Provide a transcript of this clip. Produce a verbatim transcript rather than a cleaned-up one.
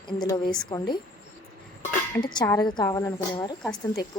ఇందులో వేసుకోండి. అంటే చారుగా కావాలనుకునేవారు కాస్తంత ఎక్కువ.